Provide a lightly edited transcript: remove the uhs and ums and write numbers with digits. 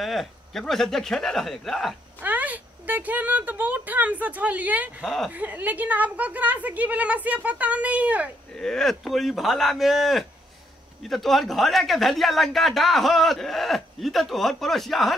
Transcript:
केकरो से देखे ने रहे एकरा? देखे ना तो बहुत ठाम से छलिए। हाँ। लेकिन आप ककरा से की भेलै हमरा से पता नहीं है। ए तोरी भाला में ई त तोहर घरे के भेलिया लंका डा हो। ई त तोहर पड़ोसिया।